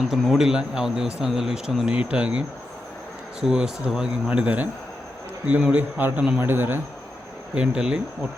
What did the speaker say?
ಅಂತೂ ನೋಡಿಲ್ಲ ಯಾವ ದೇವಸ್ಥಾನದಲ್ಲೂ ಇಷ್ಟೊಂದು ನೀಟಾಗಿ ಸುವ್ಯವಸ್ಥಿತವಾಗಿ ಮಾಡಿದ್ದಾರೆ. ಇಲ್ಲಿ ನೋಡಿ, ಆರ್ಟನ್ನು ಮಾಡಿದ್ದಾರೆ ಪೇಂಟಲ್ಲಿ.